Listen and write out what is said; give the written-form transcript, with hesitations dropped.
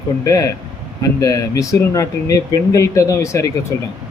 கொண்ட அந்த மிஸ்ரு நாட்டினுடைய பெண்கள்கிட்ட தான் விசாரிக்க சொல்கிறாங்க.